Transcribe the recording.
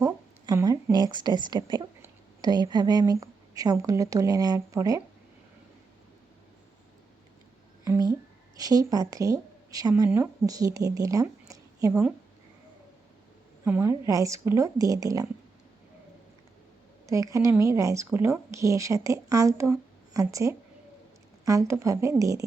আমার নেক্সট স্টেপে। তো এভাবে আমি সবগুলো তুলে নেওয়ার পরে আমি সেই পাত্রেই সামান্য ঘি দিয়ে দিলাম এবং আমার রাইসগুলো দিয়ে দিলাম। তো এখানে আমি রাইসগুলো ঘিয়ের সাথে আলতো আঁচে আলতোভাবে দিয়ে দিলাম।